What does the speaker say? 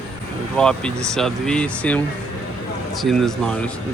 2,58. Ці не знаю.